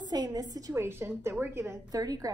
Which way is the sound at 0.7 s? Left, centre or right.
Right.